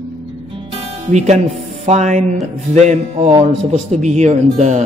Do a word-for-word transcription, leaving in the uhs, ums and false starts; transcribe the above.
We can find them all supposed to be here in the.